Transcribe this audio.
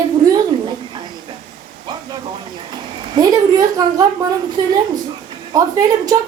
Vuruyoruz mu? Neyle vuruyoruz kankam, bana bir söyler misin? Abi F ile bıçak.